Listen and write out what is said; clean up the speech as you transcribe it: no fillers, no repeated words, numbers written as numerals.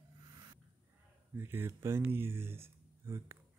Look how funny it is. Look.